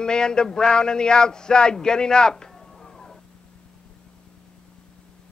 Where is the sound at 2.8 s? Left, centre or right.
Centre.